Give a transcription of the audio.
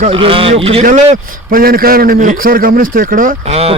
ఈ యొక్క గెల 15 కాయలు ఉన్నాయి. మీరు ఒకసారి గమనిస్తే ఇక్కడ.